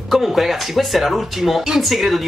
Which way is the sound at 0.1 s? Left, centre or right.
Centre.